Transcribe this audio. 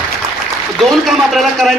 दोन काम आपल्याला करायचे.